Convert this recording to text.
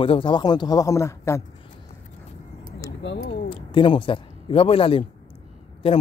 Ito, hawakan mo ito, hawakan mo na. Yan. Tingnan mo, sir. Ibabaw ilalim. Tingnan mo.